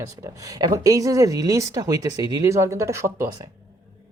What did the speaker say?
এখন এই যে যে রিলিজটা হইতেছে, এই রিলিজ হওয়ার কিন্তু একটা শর্ত আছে।